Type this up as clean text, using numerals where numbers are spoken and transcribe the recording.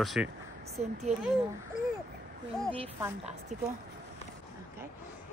Sì. Sentierino, quindi fantastico. Ok.